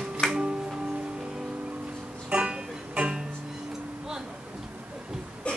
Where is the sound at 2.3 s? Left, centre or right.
Right.